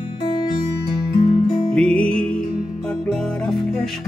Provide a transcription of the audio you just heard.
Limpa, clara, fresca.